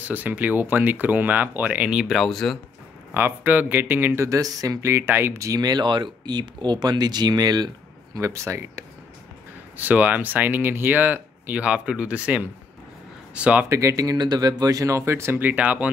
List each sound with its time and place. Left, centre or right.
0.0 s speech: right
2.0 s speech: centre
3.1 s speech: right
4.1 s speech: right
4.8 s speech: right
5.5 s speech: right
8.2 s speech: right
9.8 s speech: right
13.7 s speech: right
14.1 s speech: right
15.3 s speech: right